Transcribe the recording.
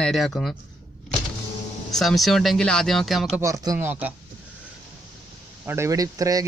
നേരെയാക്കുന്നു. സംശയമുണ്ടെങ്കിൽ ആദ്യമൊക്കെ നമുക്ക് പുറത്തുനിന്ന് നോക്കാം. അവിടെ ഇവിടെ ഇത്രേ.